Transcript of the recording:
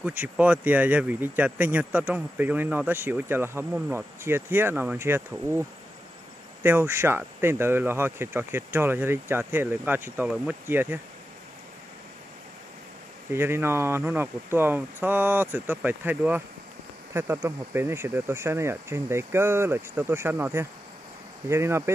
Kuj tsis paub tias yog vim li cas tej nyuag toj roob hauv pes zoo li no tab sis ua cas los ho muaj mlom cia thiab no mas ntshe yog thaum ub tej hauj sam tej ntawd los ho khiav tsov khiav rog los yog li cas thiab lawv nqa tsis tau lawv muab cia thiab. Ces yog li no hnub no kuv tuaj txhob txwm tuaj pais thaij duab, thaij toj roob hauv pes nej sawv daws tau saib na yom, tseg ntev kawg lawm tsis tau tuaj sab no thiab. Ces yog li no peb.